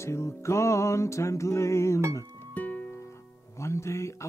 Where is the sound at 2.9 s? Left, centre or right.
Left.